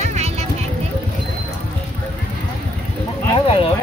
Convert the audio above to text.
Mới ra lượm.